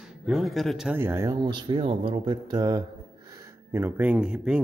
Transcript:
You know, I gotta tell you, I almost feel a little bit, you know, being